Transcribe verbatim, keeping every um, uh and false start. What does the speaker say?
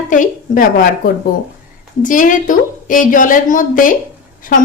ব্যবহার করব। যেহেতু এই জলের মধ্যে।